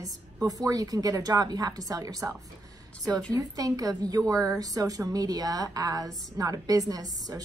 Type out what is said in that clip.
Before you can get a job, you have to sell yourself. So if you think of your social media as not a business social